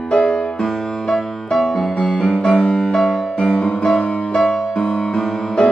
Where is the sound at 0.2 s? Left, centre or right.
Centre.